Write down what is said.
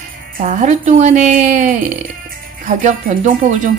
자, 하루 동안의 가격 변동폭을 좀